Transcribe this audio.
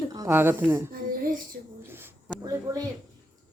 പാകത്തിന്. നല്ല ടേസ്റ്റ്. പുളി പുളി.